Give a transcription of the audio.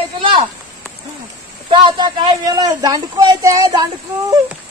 तुला आता काय वेळा दांडकू आहे ते दांडकू.